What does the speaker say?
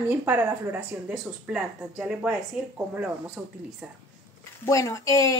También para la floración de sus plantas. Ya les voy a decir cómo la vamos a utilizar. Bueno,